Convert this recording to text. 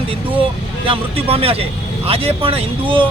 હિન્દુઓ ત્યાં મૃત્યુ પામ્યા છે. આજે પણ હિન્દુઓ.